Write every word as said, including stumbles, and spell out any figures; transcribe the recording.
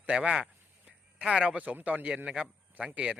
แต่ว่า ถ้าเราผสมตอนเย็นนะครับ สังเกต